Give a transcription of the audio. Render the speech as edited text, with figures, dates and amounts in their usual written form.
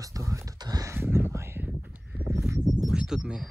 Просто тут немає. Ось тут ми.